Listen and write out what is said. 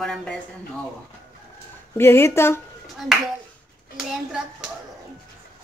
En veces no. Viejita. Yo le entro a todo.